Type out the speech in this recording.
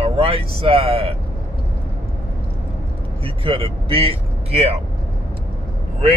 Right side, he cut a big gap.